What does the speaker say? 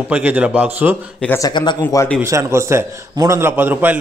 30 కేజీల బాక్సు. ఇక సెకండ్ రకం క్వాలిటీ విషయానికి వస్తే 310 రూపాయలు.